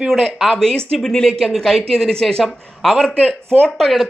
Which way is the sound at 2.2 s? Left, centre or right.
Centre.